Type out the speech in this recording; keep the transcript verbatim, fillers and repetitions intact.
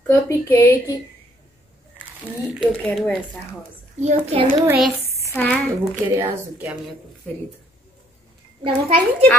Cupcake. E eu quero essa rosa. E eu quero essa. Eu vou querer azul, que é a minha preferida. Dá vontade de